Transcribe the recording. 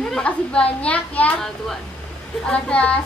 Makasih banyak ya. Kalau ada.